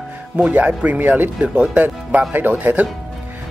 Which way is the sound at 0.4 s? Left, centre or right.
Right.